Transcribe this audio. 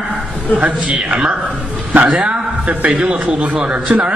还姐们儿，哪儿去啊？这北京的出租车这去哪儿？